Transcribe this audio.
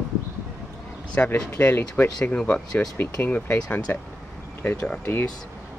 Establish clearly to which signal box you are speaking. Replace handset closed after use.